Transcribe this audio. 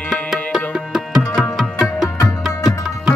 (no speech)